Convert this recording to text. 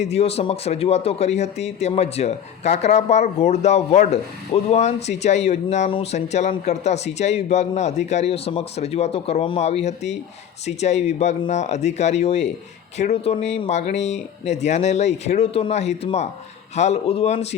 પ્રતિનિધિઓ સમક્ષ રજૂઆતો કરી હતી. તેમજ કાકરાપાર ઘોડદા વડ ઉદ્વહન સિંચાઈ યોજનાનું સંચાલન કરતા સિંચાઈ વિભાગના અધિકારીઓ સમક્ષ રજૂઆતો કરવામાં આવી હતી. સિંચાઈ વિભાગના અધિકારીઓએ ખેડૂતોની માગણીને ધ્યાને લઈ ખેડૂતોના હિતમાં હાલ ઉદ્વહન.